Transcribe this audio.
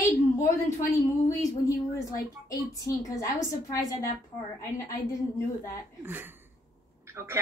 More than 20 movies when he was like 18, because I was surprised at that part. I didn't know that. Okay.